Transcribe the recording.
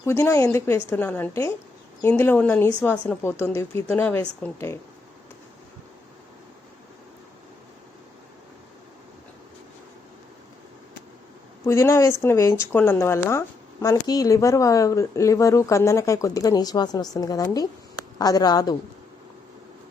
పుదీనా ఎందుకు వేస్తున్నానంటే ఇందులో ఉన్న నీసు వాసన పోతుంది పుదీనా వేసుకుంటే. పుదీనా వేసుకుని వేయించుకున్నందువల్ల మనకి లివరు కందనకాయ కొద్దిగా నీసు వాసన వస్తుంది కదండి, అది రాదు.